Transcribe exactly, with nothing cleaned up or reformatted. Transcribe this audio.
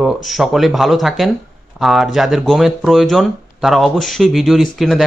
তো সকলে ভালো থাকেন, আর যাদের গোমেদ প্রয়োজন তারা অবশ্যই ভিডিওর স্ক্রিনে।